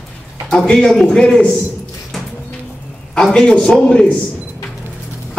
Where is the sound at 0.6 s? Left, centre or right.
Centre.